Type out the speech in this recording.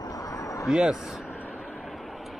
Yes.